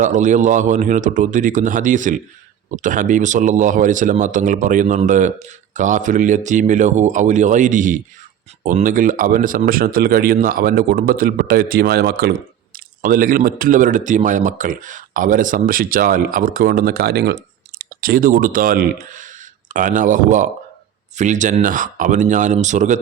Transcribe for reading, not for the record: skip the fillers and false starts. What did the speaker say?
റളിയല്ലാഹു അൻഹുവിനെ തൊട്ട് ഉദ്ധരിക്കുന്ന ഹദീസിൽ മുത്ത ഹബീബ് സല്ലല്ലാഹു അലൈഹി വസല്ലമ തങ്ങൾ പറയുന്നുണ്ട്, കാഫിലുൽ യതീമി ലഹു ഔ ലിഗൈരിഹി, ഒന്നുകിൽ അവന്റെ സംരക്ഷണത്തിൽ കഴിയുന്ന അവന്റെ കുടുംബത്തിൽപ്പെട്ട യതീമായ മക്കൾ, അതല്ലെങ്കിൽ മറ്റുള്ളവരുടെ യതീമായ മക്കൾ, അവരെ സംരക്ഷിച്ചാൽ, അവർക്ക് വേണ്ടുന്ന കാര്യങ്ങൾ ചെയ്തു കൊടുത്താൽ, അന വഹുവ ഫിൽ ജന്ന, അവനും ഞാനും സ്വർഗ.